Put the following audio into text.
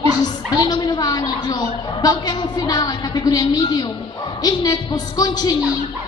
Kteří byli nominováni do velkého finále kategorie Medium, ihned po skončení.